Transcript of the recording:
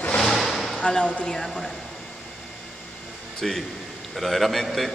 A la utilidad coral. Sí, verdaderamente.